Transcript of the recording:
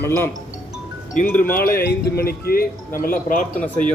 எல்லாம் இன்று மாலை 5 மணிக்கு நம்மெல்லாம் பிரார்த்தனை செய்யணும்.